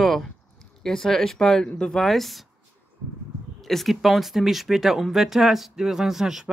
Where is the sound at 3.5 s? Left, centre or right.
Centre.